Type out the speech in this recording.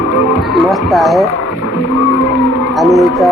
मस्त आहे आणि इथं.